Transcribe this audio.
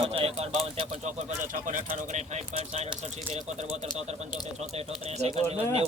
50, 51, 52, 53, 54, 50, 56, 58, 59, 60, 65, 60, 68, 70, 71, 72, 73, 75, 76, 78, 80, 91, 90.